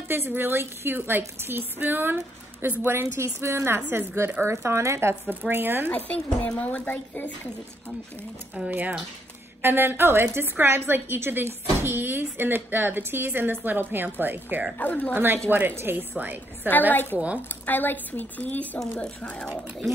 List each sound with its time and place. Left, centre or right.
0.1 s a woman's voice: right
3.3 s a woman's voice: right
5.5 s a woman's voice: right
5.9 s speech: left
8.6 s a woman's voice: right
14.8 s speech: left
15.1 s a woman's voice: right
16.9 s a woman's voice: left